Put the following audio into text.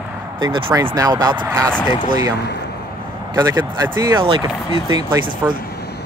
I think the train's now about to pass Higley. Because I see like a few places for.